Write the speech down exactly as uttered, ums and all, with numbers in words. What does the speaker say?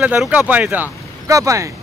दा रुका पाए था रुका पाए।